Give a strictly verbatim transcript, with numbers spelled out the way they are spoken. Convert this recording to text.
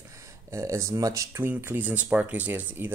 uh, as much twinklies and sparklies as either.